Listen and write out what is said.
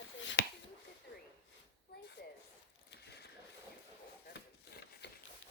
Lessons 2 to 3. Places. Useful sentences.